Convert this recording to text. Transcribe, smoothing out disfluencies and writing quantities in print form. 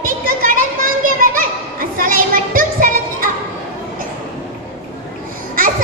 வட்டிக்கு கடன் வாங்கியவர்கள் அசலை மட்டும் செலுத்தி.